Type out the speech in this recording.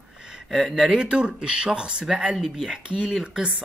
Narrator الشخص بقى اللي بيحكي لي القصة.